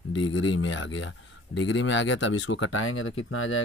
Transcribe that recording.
Degree में आ गया, degree में आ गया। तब इसको कटाएंगे तो कितना आ जाएगा?